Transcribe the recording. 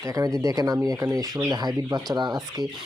এখানে যে দেখেন আমি এখানে সোনালী হাইব্রিড বাচ্চারা আজকে।